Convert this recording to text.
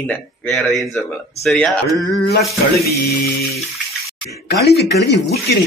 வேற எதையும் சொல்லல, சரியா? நல்லா கழுவி கழுவி கழுவி ஊத்திருங்க.